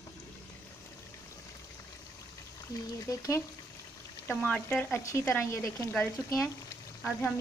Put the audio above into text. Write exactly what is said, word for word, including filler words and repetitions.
ये देखें टमाटर अच्छी तरह ये देखें गल चुके हैं। अब हम।